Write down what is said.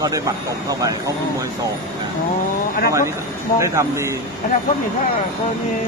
ก็ได้หมัดตรงเข้าไปเขาเป็นมวยศอกนะ อ๋ออนาคต เข้าไปนี่ มอง ได้ทำดี อนาคตนี่ถ้ากรณี